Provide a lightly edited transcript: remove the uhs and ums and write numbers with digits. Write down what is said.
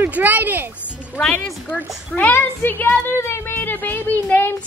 Gertrudis. Ritus Gertrudis. And together they made a baby named